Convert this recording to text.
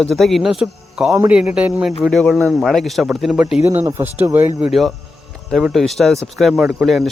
ಜೊತೆಗೆ ಇನ್ನಷ್ಟು comedy entertainment ವೀಡಿಯೋಗಳನ್ನ ನಾನು ಮಾಡೋಕ್ಕೆ ಇಷ್ಟಪಡ್ತೀನಿ. ಬಟ್ ಇದು ನನ್ನ first wild video. ದಯವಿಟ್ಟು ಇಷ್ಟ ಸಬ್ಸ್ಕ್ರೈಬ್ ಮಾಡ್ಕೊಳ್ಳಿ. ಆ್ಯಂಡ್.